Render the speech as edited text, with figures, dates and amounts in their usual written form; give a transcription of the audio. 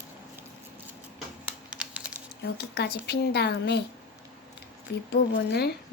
여기까지 핀 다음에 윗부분을.